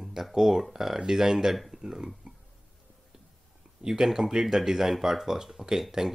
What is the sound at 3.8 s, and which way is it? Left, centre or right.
Speech, centre.